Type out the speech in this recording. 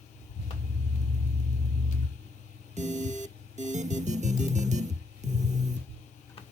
(no speech)